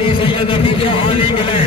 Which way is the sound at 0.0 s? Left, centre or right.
Left.